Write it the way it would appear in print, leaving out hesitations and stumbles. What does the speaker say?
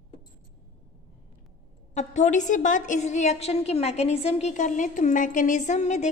अब थोड़ी सी बात इस रिएक्शन के मैकेनिज्म की कर लें तो मैकेनिज्म में।